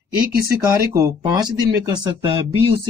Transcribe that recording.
ए किसी कार्य को 5 दिन में कर सकता है, बी उसे।